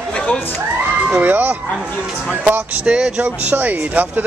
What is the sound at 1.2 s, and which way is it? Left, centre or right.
Speech, right.